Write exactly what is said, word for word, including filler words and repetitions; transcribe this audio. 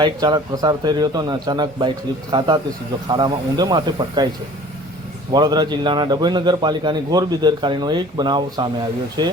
Bike ચાલક પસાર થઈ રહ્યો હતો અને અચાનક બાઇક સ્લીપ ખાતા તે સીધો ખાડામાં ઊંધે માથે પટકાય છે. વડોદરા જિલ્લાના ડભોઈ નગરપાલિકાની ઘોર બેદરકારીનો એક બનાવ સામે આવ્યો છે.